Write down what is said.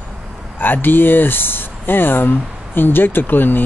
IDSM injector cleaning.